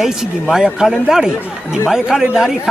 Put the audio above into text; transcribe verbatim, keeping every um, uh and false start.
Die Maya Kalendari. Die Maya Kalendari.